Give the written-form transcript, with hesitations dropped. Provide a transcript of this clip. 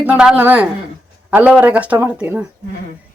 ನೋಡ ಅಲ್ಲನ ಅಲ್ಲವರೆ ಕಷ್ಟ ಮಾಡ್ತೀನ.